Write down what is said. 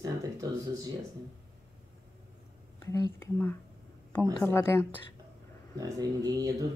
Senta aqui todos os dias, né? Peraí que tem uma ponta lá dentro. Mas aí ninguém ia dormir.